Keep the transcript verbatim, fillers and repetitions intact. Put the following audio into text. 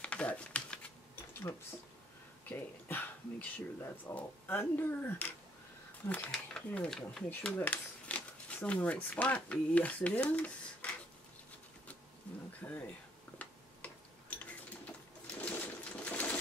That, whoops. Okay, make sure that's all under. Okay, here we go. Make sure that's still in the right spot. Yes, it is. Okay.